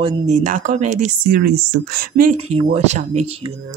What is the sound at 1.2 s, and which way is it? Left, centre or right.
Speech, right.